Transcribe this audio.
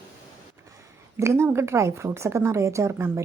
ഇതിൽ നമുക്ക് ഡ്രൈ ഫ്രൂട്ട്സൊക്കെ നിറയെ ചേർക്കാൻ പറ്റും.